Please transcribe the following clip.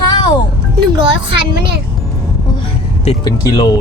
100 คันมะเนี่ย ติดเป็นกิโล